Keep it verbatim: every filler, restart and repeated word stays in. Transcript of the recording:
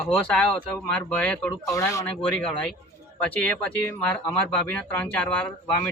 હોશ આવ્યો તો મારા ભાઈએ થોડુંક ખવડાવ્યું અને ગોળી ખવડાવી. પછી એ પછી માર અમારા ભાભીને ત્રણ ચાર વાર વામિટ.